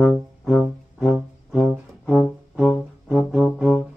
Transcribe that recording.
(no speech)